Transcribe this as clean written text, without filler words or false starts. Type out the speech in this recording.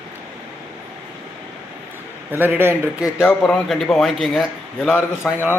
எல்லாம் ரெடி ஆகிட்டு இருக்குது. தேவைப்படுறவங்க கண்டிப்பாக வாங்கிக்கோங்க. எல்லாருக்கும் சாயங்காலம்.